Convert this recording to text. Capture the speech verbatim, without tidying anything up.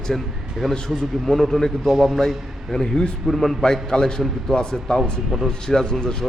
এখানে সুজুকি মনোটনের কিন্তু অভাব নাই। এখানে হিউজ পরিমাণ বাইক কালেকশন কিন্তু আছে তাওসিফ মোটর সিরাজগঞ্জের।